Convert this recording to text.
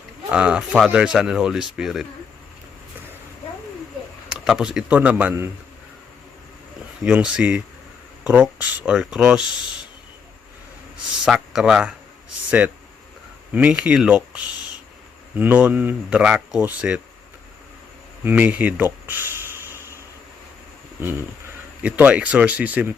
Father, Son, and Holy Spirit. Tapos ito naman, yung si Crux or Cross Sacra Set Mihi Lux Non Draco Set Mihi Dox. Ito ay exorcism.